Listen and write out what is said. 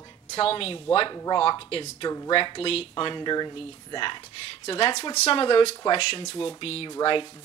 Tell me what rock is directly underneath that. So that's what some of those questions will be right.